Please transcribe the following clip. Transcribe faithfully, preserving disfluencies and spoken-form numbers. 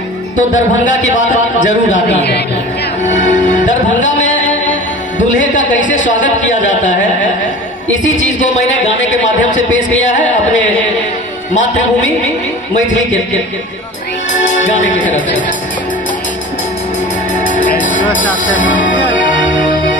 तो दरभंगा की बात जरूर आती है। दरभंगा में दूल्हे का कैसे स्वागत किया जाता है, इसी चीज को मैंने गाने के माध्यम से पेश किया है अपने मातृभूमि मैथिली के गाने की तरफ से।